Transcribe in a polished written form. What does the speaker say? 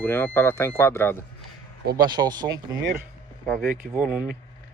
Problema para ela estar enquadrada. Vou baixar o som primeiro para ver que volume.